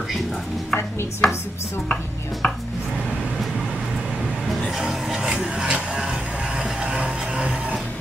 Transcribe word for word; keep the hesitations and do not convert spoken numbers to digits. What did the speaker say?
Shiitake. That makes your soup so premium.